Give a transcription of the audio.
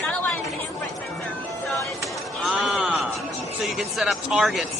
Another one is infrared sensor. So it's Ah, so you can set up targets.